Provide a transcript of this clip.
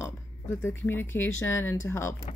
With the communication and to help.